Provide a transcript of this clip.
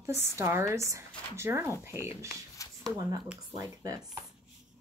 The Stars journal page. It's the one that looks like this.